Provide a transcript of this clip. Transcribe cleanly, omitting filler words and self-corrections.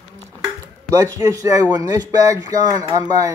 Let's just say when this bag's gone, I'm buying